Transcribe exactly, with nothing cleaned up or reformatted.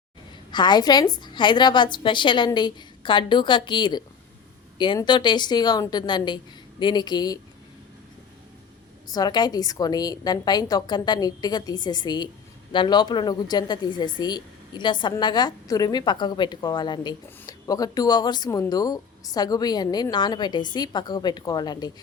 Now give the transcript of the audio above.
Hi friends, Hyderabad special అండి కద్దు కా ఖీర్. ఎంతో టేస్టీగా ఉంటుందండి. దీనికి సొరకాయ తీసుకొని దానిపైన తొక్కంతా నీట్గా తీసేసి, దాని లోపల ఉన్న గుజ్జంతా తీసేసి, ఇలా సన్నగా తురిమి పక్కకు పెట్టుకోవాలండి. ఒక టూ అవర్స్ ముందు సగ్గుబియ్యాన్ని నానబెట్టేసి పక్కకు పెట్టుకోవాలండి.